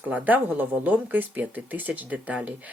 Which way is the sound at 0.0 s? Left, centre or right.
Right.